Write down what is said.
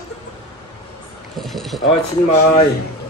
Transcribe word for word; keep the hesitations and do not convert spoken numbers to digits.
Thôi xin mời.